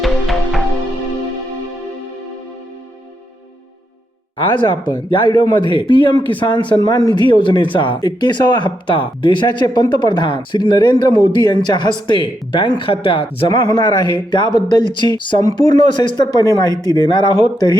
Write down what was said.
आज आपण या व्हिडिओमध्ये PM किसान सन्मान निधी योजनेचा 21वा हप्ता देशाचे पंतप्रधान श्री नरेंद्र मोदी यांच्या हस्ते बँक खात्यात जमा होणार आहे, त्याबद्दलची संपूर्ण सविस्तरपणे माहिती देणार आहोत. तरी.